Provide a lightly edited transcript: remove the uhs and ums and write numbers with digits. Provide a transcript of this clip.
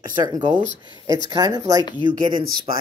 certain goals, it's kind of like you get inspired.